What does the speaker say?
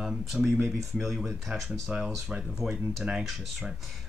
Some of you may be familiar with attachment styles, right? Avoidant and anxious, right?